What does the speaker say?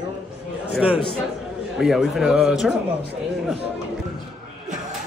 Stairs. But yeah, we finna turn up.